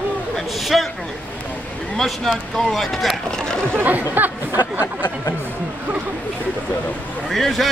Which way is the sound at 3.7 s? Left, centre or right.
Right.